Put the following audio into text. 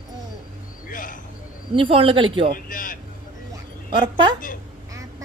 ഇനി ഫോണിൽ കളിക്കുവോ? ഉറപ്പാ?